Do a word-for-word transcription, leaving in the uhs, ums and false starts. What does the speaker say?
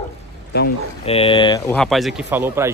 Então, é, o rapaz aqui falou pra